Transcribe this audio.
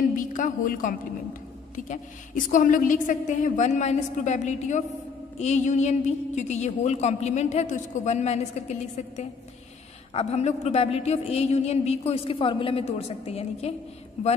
B का whole complement, ठीक है। इसको हम लोग लिख सकते हैं 1 minus probability of A union B, क्योंकि ये होल कॉम्प्लीमेंट है तो इसको 1 माइनस करके लिख सकते हैं। अब हम लोग probability of A union B को इसके फॉर्मूला में तोड़ सकते हैं, यानी कि 1।